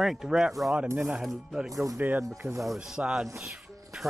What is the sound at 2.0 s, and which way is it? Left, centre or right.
Speech, right.